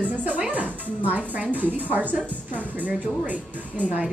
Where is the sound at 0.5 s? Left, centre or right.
Right.